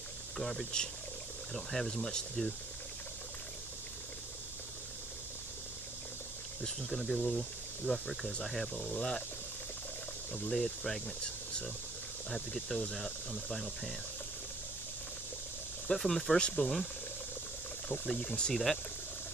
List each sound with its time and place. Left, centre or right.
0.4 s speech: centre
6.9 s speech: centre
7.2 s speech: centre
8.8 s speech: left
10.5 s speech: centre
12.3 s speech: centre
15.9 s speech: centre
16.3 s speech: left
18.0 s speech: left
18.5 s speech: centre